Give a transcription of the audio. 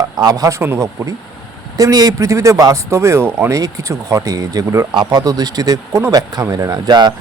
আভাস অনুভব করি, তেমনি এই পৃথিবীতে বাস্তবেও অনেক কিছু ঘটে যেগুলোর আপাত দৃষ্টিতে কোনো ব্যাখ্যা মেলে না, যা